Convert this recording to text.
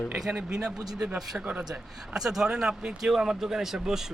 এখানে বিনা পুঁজিতে ব্যবসা করা যায়। আচ্ছা ধরেন আপনি কেউ আমার দোকানে এসে বসলো।